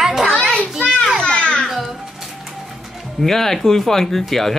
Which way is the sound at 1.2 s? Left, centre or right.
Left.